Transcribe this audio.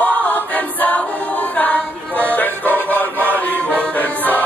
Młotem za ucha. Młotem kowal wali, młotem za.